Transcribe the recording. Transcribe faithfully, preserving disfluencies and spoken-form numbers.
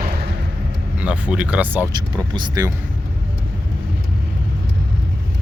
На фурі красавчик пропустив.